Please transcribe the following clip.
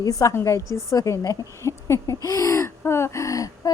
सांगायची सोय नाही.